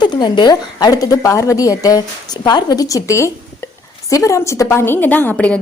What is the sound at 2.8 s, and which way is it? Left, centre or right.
A woman's voice, left.